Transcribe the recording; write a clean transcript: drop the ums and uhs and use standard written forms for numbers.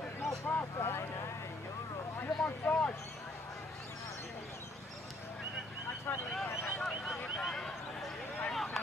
More faster, Harry. Get on side. I try to leave.